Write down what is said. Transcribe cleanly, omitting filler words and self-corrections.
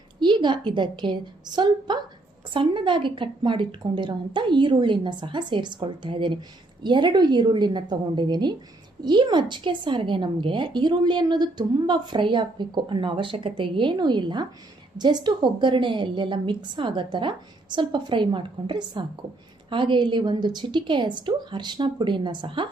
ಈಗ ಇದಕ್ಕೆ ಸ್ವಲ್ಪ ಸಣ್ಣದಾಗಿ ಕಟ್ ಮಾಡಿಟ್ಕೊಂಡಿರೋವಂಥ ಈರುಳ್ಳಿನ ಸಹ ಸೇರಿಸ್ಕೊಳ್ತಾ ಇದ್ದೀನಿ. 2 ಈರುಳ್ಳಿನ ತೊಗೊಂಡಿದ್ದೀನಿ. ಈ ಮಜ್ಜಿಗೆ ಸಾರಿಗೆ ನಮಗೆ ಈರುಳ್ಳಿ ಅನ್ನೋದು ತುಂಬ ಫ್ರೈ ಆಗಬೇಕು ಅನ್ನೋ ಅವಶ್ಯಕತೆ ಏನೂ ಇಲ್ಲ. ಜಸ್ಟ್ ಒಗ್ಗರಣೆಯಲ್ಲೆಲ್ಲ ಮಿಕ್ಸ್ ಆಗೋ ಥರ ಸ್ವಲ್ಪ ಫ್ರೈ ಮಾಡಿಕೊಂಡ್ರೆ ಸಾಕು. ಹಾಗೆ ಇಲ್ಲಿ ಒಂದು ಚಿಟಿಕೆಯಷ್ಟು ಅರಿಶಿನ ಪುಡಿನ ಸಹ.